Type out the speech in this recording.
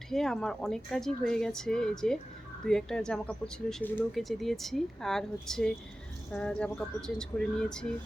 উঠে আমার অনেক কাজই হয়ে গেছে। এই যে দুই একটা জামা কাপড় ছিল সেগুলোও কেচে দিয়েছি, আর হচ্ছে জামা কাপড় চেঞ্জ করে নিয়েছি।